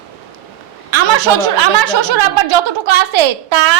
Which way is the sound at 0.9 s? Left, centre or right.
Right.